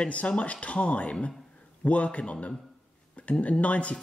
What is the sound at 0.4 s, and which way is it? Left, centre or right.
Speech, left.